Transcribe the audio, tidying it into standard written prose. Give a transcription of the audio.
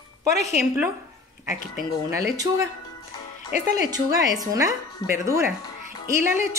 Por ejemplo, aquí tengo una lechuga. Esta lechuga es una verdura y la lechuga